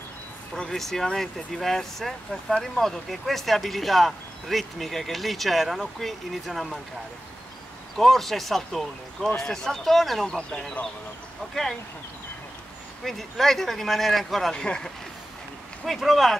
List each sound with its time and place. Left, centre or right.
0.6 s speech: centre
7.9 s speech: centre
13.0 s speech: centre
14.5 s speech: centre
15.8 s speech: centre